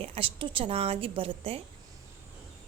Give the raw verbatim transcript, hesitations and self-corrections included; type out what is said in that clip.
ಅಷ್ಟು ಚೆನ್ನಾಗಿ ಬರುತ್ತೆ.